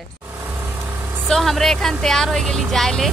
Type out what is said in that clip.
सो हमरे एखन तैयार हो गेली जाए ले।